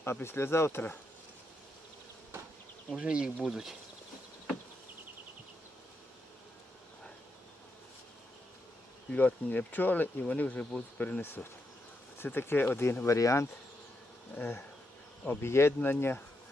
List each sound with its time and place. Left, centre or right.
0.0 s speech: left
3.0 s speech: centre
9.0 s speech: centre
11.2 s speech: left
13.1 s speech: left
14.3 s speech: left